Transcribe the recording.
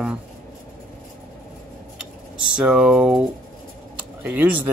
So I use